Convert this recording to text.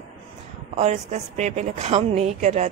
और इसका स्प्रे पहले काम नहीं कर रहा।